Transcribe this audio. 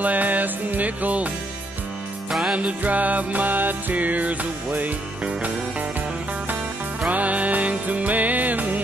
Last nickel, trying to drive my tears away, trying to mend.